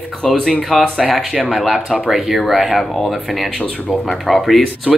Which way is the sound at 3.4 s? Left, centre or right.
Centre.